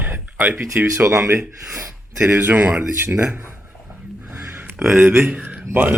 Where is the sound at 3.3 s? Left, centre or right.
Right.